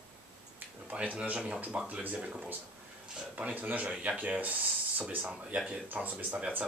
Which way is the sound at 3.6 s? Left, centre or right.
Right.